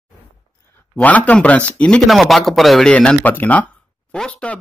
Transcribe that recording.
வணக்கம் ஃப்ரெண்ட்ஸ், இன்னைக்கு நம்ம பார்க்க போற வீடியோ என்னன்னு பாத்தீங்கன்னா, போஸ்ட்.